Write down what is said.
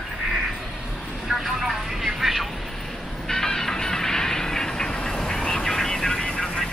じゃあそんなの見に行くでしょ。東京2020。